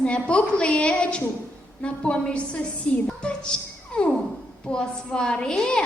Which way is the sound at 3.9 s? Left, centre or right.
Centre.